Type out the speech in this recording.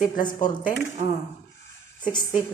Plus 14? Oh. 60.